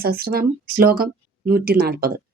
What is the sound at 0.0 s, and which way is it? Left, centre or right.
A woman's voice, right.